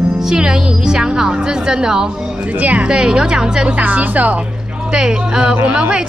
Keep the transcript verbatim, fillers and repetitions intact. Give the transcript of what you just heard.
杏仁饮一箱哈，这是真的哦。直价。对，有奖征答。洗手。对，呃，我们会。